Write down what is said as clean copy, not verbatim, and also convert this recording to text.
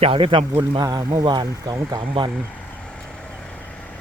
จากได้ทำบุญมาเมื่อวาน2-3 วัน